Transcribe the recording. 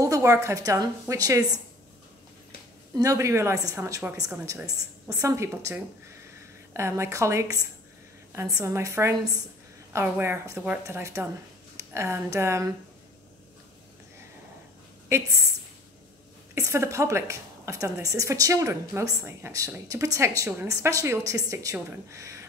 All the work I've done, which is, nobody realizes how much work has gone into this. Well, some people do. My colleagues and some of my friends are aware of the work that I've done. And it's for the public I've done this. It's for children mostly, actually, to protect children, especially autistic children.